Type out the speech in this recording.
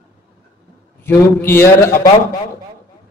You care about?